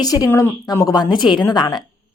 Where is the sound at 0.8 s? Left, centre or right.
Left.